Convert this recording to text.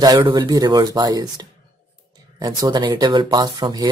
Diode will be reverse biased, and so the negative will pass from here.